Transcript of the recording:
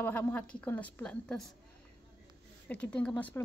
Trabajamos aquí con las plantas. Aquí tengo más.